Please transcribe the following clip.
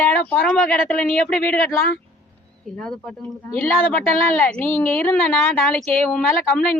இடம் புறம்போக்கு இடத்துல நீ எப்படி வீடு கட்டலாம்? இல்லாத பட்டவங்களுக்கு. இல்லாத பட்டம்லாம் இல்லை. நீ இங்கே இருந்தனா நாளைக்கு உன் மேலே கம்ப்ளைண்ட்.